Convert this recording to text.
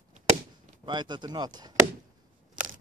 Right at the knot.